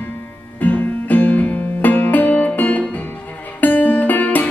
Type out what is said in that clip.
(no speech)